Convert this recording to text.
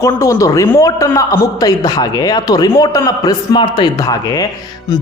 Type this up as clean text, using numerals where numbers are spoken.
ಒಂದು ರಿಮೋಟ್ ಅನ್ನ ಅಮುಕ್ತಾ ಇದ್ದ ಹಾಗೆ ಅಥವಾ ರಿಮೋಟ್ ಅನ್ನ ಪ್ರೆಸ್ ಮಾಡ್ತಾ ಇದ್ದ ಹಾಗೆ.